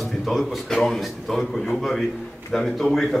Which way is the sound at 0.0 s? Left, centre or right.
Centre.